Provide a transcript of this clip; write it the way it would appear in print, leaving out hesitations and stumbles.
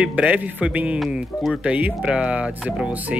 Breve, foi bem curto aí pra dizer pra vocês.